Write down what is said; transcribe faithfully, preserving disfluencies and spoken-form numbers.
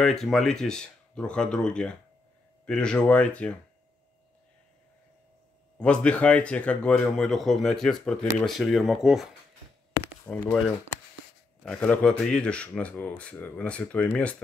Молитесь друг о друге, переживайте, воздыхайте, как говорил мой духовный отец, протоиерей Василий Ермаков. Он говорил, когда куда-то едешь на, на святое место,